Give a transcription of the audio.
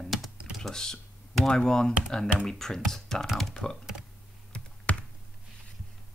plus y1, and then we print that output.